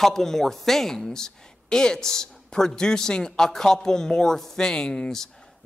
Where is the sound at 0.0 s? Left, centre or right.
Centre.